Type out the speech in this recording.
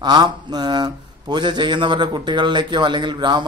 ആ പൂജ ചെയ്യുന്നവരുടെ കുട്ടികളിലേക്കോ അല്ലെങ്കിൽ